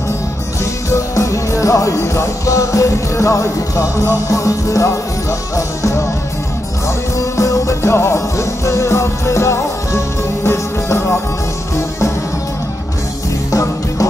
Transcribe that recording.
Țigan erai, rai care erai, dar la erai la care. Caiul meu vecea, femeia era, când ești drag, nu știu. Țigan.